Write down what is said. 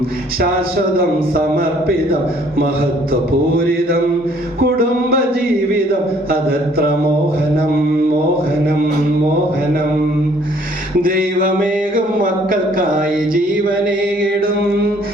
ശാശ്വതം സമർപ്പിതം മഹത്വപൂരിതം കുടുംബജീവിതം അതെത്ര മോഹനം മോഹനം മോഹനം. ദൈവമേകും മക്കൾക്കായി ജീവനേകിടും.